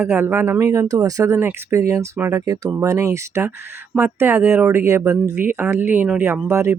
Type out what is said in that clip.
ಅಲ್ವಾ? ನಮಗಂತೂ ಹೊಸದನ್ನು ಎಕ್ಸ್ಪೀರಿಯನ್ಸ್ ಮಾಡೋಕ್ಕೆ ತುಂಬಾ ಇಷ್ಟ. ಮತ್ತೆ ಅದೇ ರೋಡಿಗೆ ಬಂದ್ವಿ. ಅಲ್ಲಿ ನೋಡಿ ಅಂಬಾರಿ.